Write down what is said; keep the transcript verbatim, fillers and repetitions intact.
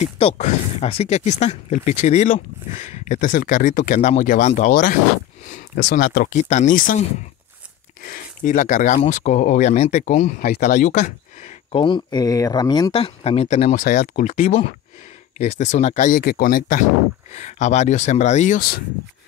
TikTok. Así que aquí está el pichirilo. Este es el carrito que andamos llevando ahora. Es una troquita Nissan. Y la cargamos con, obviamente con, ahí está la yuca, con eh, herramienta. También tenemos allá el cultivo. Esta es una calle que conecta a varios sembradillos.